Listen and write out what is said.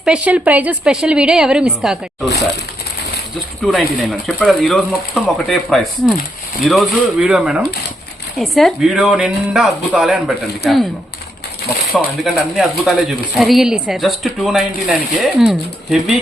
Special price, special video, ఎవరు miss కాకండి. Sorry, just 299 అని చెప్పా కదా. ఈ రోజు మొత్తం ఒకటే ప్రైస్. ఈ రోజు video madam. Yes sir. Video నిండా అద్భుతాలే అని పెట్టండి caption మొత్తం, ఎందుకంటే అన్ని అద్భుతాలే చూపిస్తాం. Really sir. Just 299 కే హెవీ.